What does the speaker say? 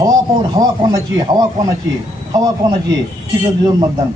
हवा पाहून हवा कोणाची, हवा कोणाची, हवा कोणाची, तिकडं जाऊन मतदान.